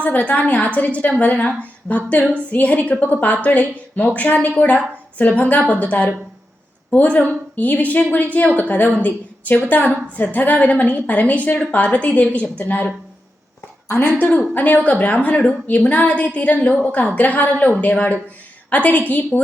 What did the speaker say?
వ్రతాన్ని ఆచరించటం వలన భక్తులు శ్రీహరి కృపకు పాత్రులై మోక్షాన్ని కూడా సులభంగా పొందుతారు. పూర్వం ఈ విషయం గురించే ఒక కథ ఉంది, చెబుతాను, శ్రద్ధగా వినమని పరమేశ్వరుడు పార్వతీదేవికి చెబుతున్నారు. అనంతుడు అనే ఒక బ్రాహ్మణుడు యమునా నదీ తీరంలో ఒక అగ్రహారంలో ఉండేవాడు. అతడికి